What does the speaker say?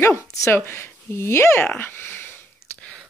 Go. So, yeah.